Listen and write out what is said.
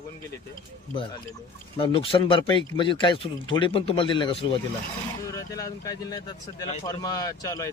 बघून गेले ते. आलेले. मग नुकसान भरपाई म्हणजे काय थोडी पण तुम्हाला दिली नाही का सुरुवातीला? सुरुवातीला अजून काय दिलं नाही, तर सध्याला फॉर्मा चालू आहे.